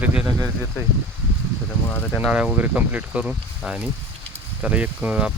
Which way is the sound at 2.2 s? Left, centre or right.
Centre.